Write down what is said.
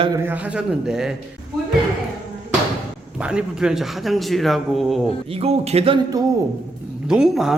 하셨는데 불편해요. 많이 불편하죠. 화장실하고 이거 계단이 또 너무 많.